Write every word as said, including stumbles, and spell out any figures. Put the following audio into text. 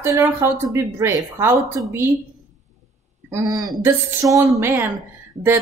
To learn how to be brave, how to be um, the strong man that.